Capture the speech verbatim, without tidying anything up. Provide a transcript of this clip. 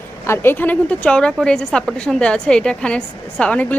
আর এখানে কিন্তু চওড়া করে এই যে সাপোর্টেশন দেওয়া আছে, এটা এখানে অনেকগুলো।